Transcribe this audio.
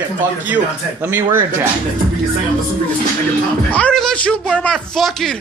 Fuck you. Let me wear a jacket. I already let you wear my fucking.